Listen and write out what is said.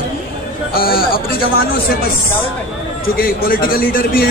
अपने जवानों से बस, चूंकि पॉलिटिकल लीडर भी है।